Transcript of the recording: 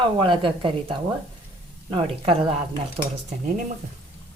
ಒಳಗೆ ಕರಿತಾವೆ ನೋಡಿ. ಕರೆದಾದ್ಮೇಲೆ ತೋರಿಸ್ತೇನೆ ನಿಮಗೆ.